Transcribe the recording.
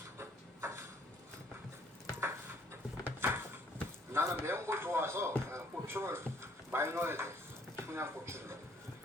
나는 매운 걸 좋아해서 고추를 많이 넣어야 돼. 청양고추를.